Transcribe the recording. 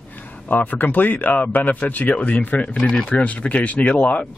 For complete benefits you get with the Infiniti Preowned certification, you get a lot.